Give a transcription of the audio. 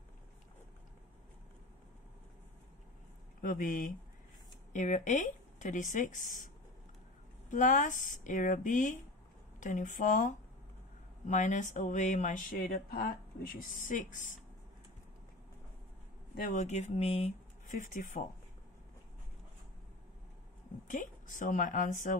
Will be area A, 36, plus area B, 24, minus away my shaded part, which is 6. That will give me 54. Okay, so my answer